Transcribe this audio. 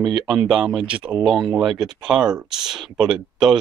Undamaged long-legged parts, but it does